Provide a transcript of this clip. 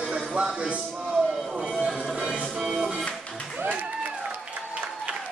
The clock is slow.